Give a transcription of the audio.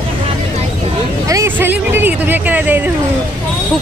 আরে সেলিব্রিটি তুমি একেবারে।